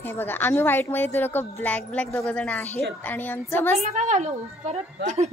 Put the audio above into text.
हे बघा, आम्ही व्हाईट मध्ये, तो लोक ब्लॅक ब्लॅक दोघ जण आहेत आणि आमचं मस्त. नका घालू परत.